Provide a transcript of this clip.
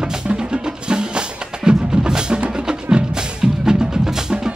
(no speech)